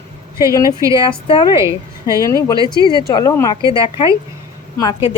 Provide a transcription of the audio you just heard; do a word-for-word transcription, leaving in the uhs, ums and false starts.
সেই জন্য ফিরে আসতে হবে। সেই জন্যই বলেছি যে চলো মাকে দেখাই, মাকে।